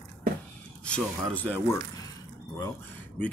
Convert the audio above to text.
So how does that work? Well, we